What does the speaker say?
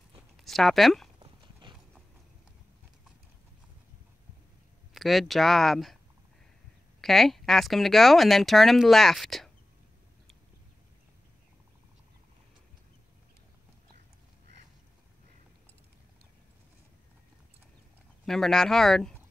Stop him. Good job. Okay, ask him to go and then turn him left. Remember, not hard.